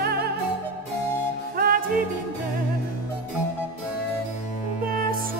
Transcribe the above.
Had he been there?